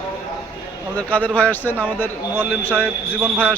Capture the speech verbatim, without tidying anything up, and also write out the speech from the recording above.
আমাদের কাদের ভাই আসছেন, আমাদের মোয়াল্লিম সাহেব, জীবন ভাই।